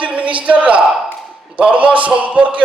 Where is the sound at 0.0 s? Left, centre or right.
Right.